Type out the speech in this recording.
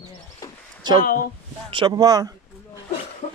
Ciao. Ciao papà.